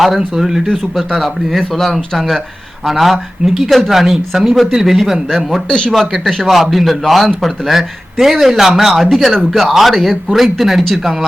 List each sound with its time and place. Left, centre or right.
0.2 s speech: centre
0.7 s speech: centre
5.6 s speech: centre
5.9 s speech: centre